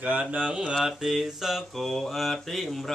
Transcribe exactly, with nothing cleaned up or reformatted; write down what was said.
กะดังอาติสโกอาติ